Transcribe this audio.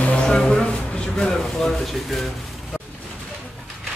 Buyurun. Teşekkür ederim. Teşekkür ederim.